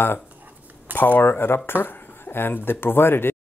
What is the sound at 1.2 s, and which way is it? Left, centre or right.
Speech, left.